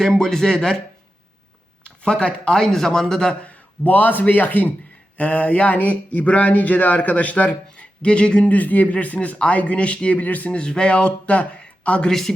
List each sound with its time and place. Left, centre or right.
0.2 s speech: centre
2.0 s speech: left
3.8 s a man's voice: left
5.1 s speech: left
8.0 s speech: left
8.4 s speech: left
10.2 s a man's voice: left
10.5 s speech: left